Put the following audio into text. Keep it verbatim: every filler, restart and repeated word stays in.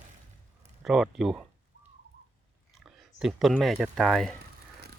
รอดอยู่ ถึงต้นแม่จะตาย